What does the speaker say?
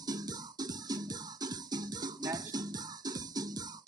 Next.